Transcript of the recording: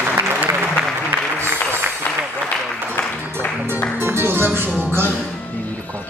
Bizoza bishoboka.